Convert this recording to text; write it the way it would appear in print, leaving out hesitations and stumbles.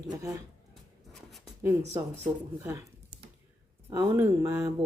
นะคะ120ค่ะ เอา1มาบวก